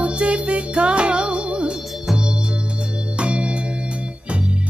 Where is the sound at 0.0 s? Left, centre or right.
Right.